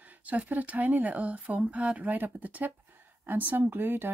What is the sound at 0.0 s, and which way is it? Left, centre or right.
Speech, right.